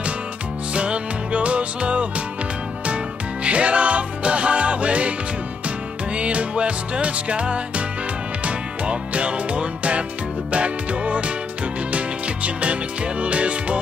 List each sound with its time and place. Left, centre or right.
0.7 s music: right
3.4 s music: right
6.1 s music: right
13.2 s music: right